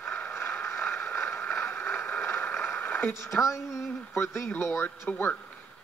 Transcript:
It's time for thee, Lord, to work.